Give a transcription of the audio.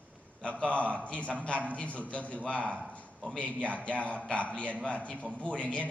แล้วก็ที่สำคัญที่สุดก็คือว่าผมเองอยากจะกราบเรียนว่าที่ผมพูดอย่างนี้